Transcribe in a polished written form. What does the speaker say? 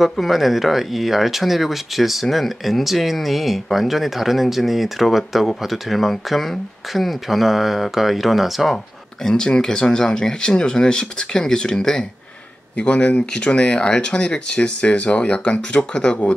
뿐만 아니라 이 R1250GS는 엔진이 완전히 다른 엔진이 들어갔다고 봐도 될 만큼 큰 변화가 일어나서 엔진 개선사항 중에 핵심 요소는 시프트캠 기술인데, 이거는 기존의 R1200GS에서 약간 부족하다고